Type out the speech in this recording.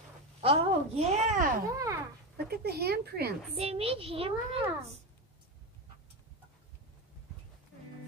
Oh, yeah. Yeah. Look at the handprints. They made handprints.